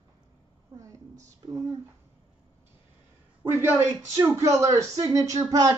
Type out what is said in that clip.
Ryan Spooner. We've got a two-color signature patch.